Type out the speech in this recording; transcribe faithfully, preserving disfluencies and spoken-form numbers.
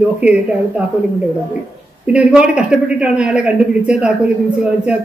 Lock ചെയ്തിട്ട് അയാൾ താക്കോലും കൊണ്ട് എവിടെ പോയി. പിന്നെ ഒരുപാട് കഷ്ടപ്പെട്ടിട്ടാണ് അയാളെ കണ്ടുപിടിച്ച് താക്കോല് തിരിച്ച് വാങ്ങിച്ച.